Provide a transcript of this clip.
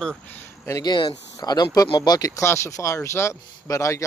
And again, I don't put my bucket classifiers up, but I